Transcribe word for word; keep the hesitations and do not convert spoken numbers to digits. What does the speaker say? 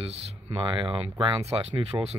This is my um, ground slash neutral, since